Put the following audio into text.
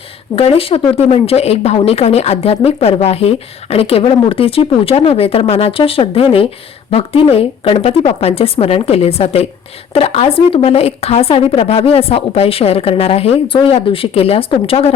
गणेश चतुर्थी म्हणजे एक भावनिक आणि आध्यात्मिक पर्व आहे आणि केवळ मूर्तीची पूजा नव्हे, तर मनाच्या श्रद्धेने, भक्तीने गणपती बाप्पांचे स्मरण केले जाते. तर आज मी तुम्हाला एक खास आणि प्रभावी असा उपाय शेअर करणार आहे, जो या दिवशी केल्यास तुमच्या घरात